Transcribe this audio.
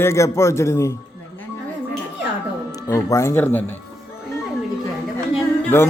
എപ്പോ വെച്ചിട്ട് നീ? ഓ, ഭയങ്കരം തന്നെ. ഇതൊന്നും.